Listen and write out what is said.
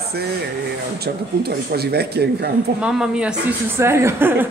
E a un certo punto eri quasi vecchia in campo. Mamma mia, sì, sul serio.